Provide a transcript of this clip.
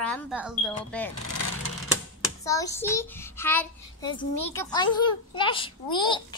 But a little bit. So he had his makeup on him last week.